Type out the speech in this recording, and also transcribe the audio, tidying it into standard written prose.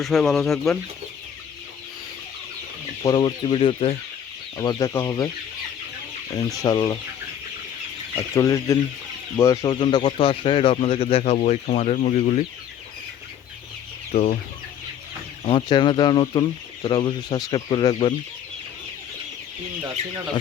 সবাই ভালো থাকবেন। পরবর্তী ভিডিওতে আবার দেখা হবে ইনশাল্লাহ। আর 40 দিন বয়স ওজনটা কত আসে এটা আপনাদেরকে দেখাবো এই খামারের মুরগিগুলি। তো আমার চ্যানেলে যারা নতুন তারা অবশ্যই সাবস্ক্রাইব করে রাখবেন।